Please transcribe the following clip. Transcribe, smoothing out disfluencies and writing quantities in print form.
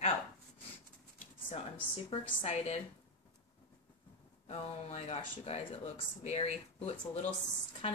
out. So I'm super excited. Oh my gosh, you guys, it looks very, ooh, it's a little kind